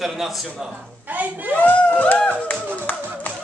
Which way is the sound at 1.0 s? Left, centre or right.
Right.